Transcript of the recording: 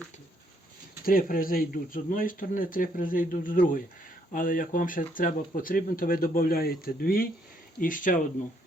Три фрези йдуть з одної сторони, три фрези йдуть з другої. Але як вам ще треба потрібно, то ви додаєте дві і ще одну.